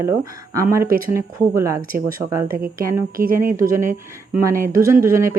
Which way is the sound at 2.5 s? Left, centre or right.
Right.